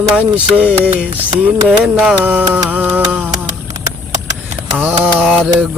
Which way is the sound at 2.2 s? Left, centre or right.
Right.